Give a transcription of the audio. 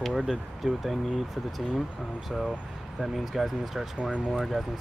Forward to do what they need for the team. So that means guys need to start scoring more, guys need to